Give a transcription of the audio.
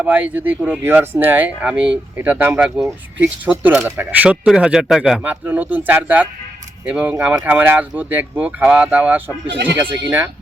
ভাই যদি কোনো ভিউয়ার্স নেয়, আমি এটার দাম রাখবো ফিক্সড 70,000 টাকা। 70,000 টাকা। মাত্র নতুন 4 দাঁত, এবং আমার খামারে আসবো, দেখবো খাওয়া দাওয়া সবকিছু ঠিক আছে কিনা।